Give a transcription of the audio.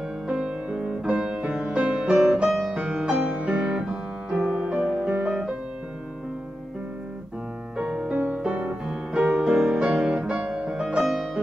(no speech)